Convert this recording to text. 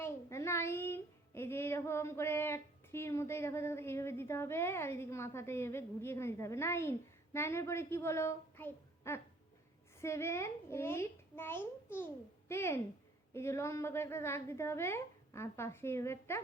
9। এই যে এইরকম করে এক থ্রির মতো এই দেখো দেখো এইভাবে দিতে হবে, আর এদিকে মাথাটা এইভাবে ঘুরিয়ে এখানে দিতে হবে। 9। 9-এর পরে কি বলো? 5। 7 8 9 10। 10। এই যে লম্বা করে একটা দাগ দিতে হবে, আর পাশে এইভাবে একটা।